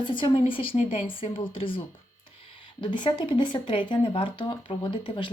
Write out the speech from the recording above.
27-й місячний день, символ тризуб. До 10:53 не варто проводити важливі.